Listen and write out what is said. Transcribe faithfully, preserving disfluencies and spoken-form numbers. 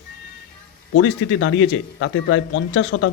পরিস্থিতি দাঁড়িয়েছে, তাতে প্রায় পঞ্চাশ শতাংশ।